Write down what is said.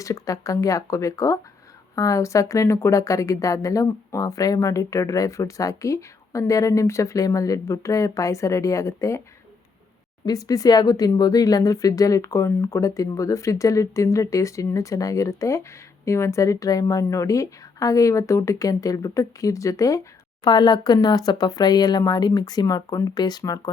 ಟೇಸ್ಟಿಗೆ ತಕ್ಕಂಗೆ ಹಾಕ್ಕೋಬೇಕು. ಸಕ್ಕರೆನೂ ಕೂಡ ಕರಗಿದ್ದಾದಮೇಲೆ ಫ್ರೈ ಮಾಡಿಟ್ಟು ಡ್ರೈ ಫ್ರೂಟ್ಸ್ ಹಾಕಿ ಒಂದೆರಡು ನಿಮಿಷ ಫ್ಲೇಮಲ್ಲಿ ಇಟ್ಬಿಟ್ರೆ ಪಾಯಸ ರೆಡಿ ಆಗುತ್ತೆ. ಬಿಸಿ ಬಿಸಿಯಾಗೂ ತಿನ್ಬೋದು, ಇಲ್ಲಾಂದರೆ ಫ್ರಿಜ್ಜಲ್ಲಿ ಇಟ್ಕೊಂಡು ಕೂಡ ತಿನ್ಬೋದು. ಫ್ರಿಜ್ಜಲ್ಲಿ ಇಟ್ಟು ತಿಂದರೆ ಟೇಸ್ಟ್ ಇನ್ನೂ ಚೆನ್ನಾಗಿರುತ್ತೆ. ನೀವು ಒಂದ್ಸರಿ ಟ್ರೈ ಮಾಡಿ ನೋಡಿ. ಹಾಗೆ ಇವತ್ತು ಊಟಕ್ಕೆ ಅಂತ ಹೇಳ್ಬಿಟ್ಟು ಖೀರ್ ಜೊತೆ ಪಾಲಕನ್ನು ಸ್ವಲ್ಪ ಫ್ರೈ ಎಲ್ಲ ಮಾಡಿ ಮಿಕ್ಸಿ ಮಾಡ್ಕೊಂಡು ಪೇಸ್ಟ್ ಮಾಡ್ಕೊಂಡು.